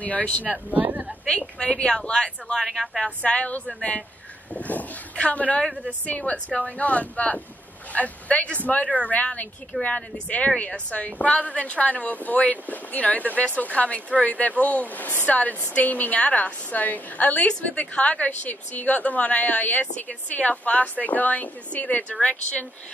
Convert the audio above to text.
The ocean at the moment. I think maybe our lights are lighting up our sails and they're coming over to see what's going on, but they just motor around and kick around in this area. So rather than trying to avoid, you know, the vessel coming through, they've all started steaming at us. So at least with the cargo ships, you got them on AIS, you can see how fast they're going, you can see their direction.